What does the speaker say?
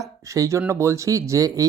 সেই জন্য বলছি যে এই।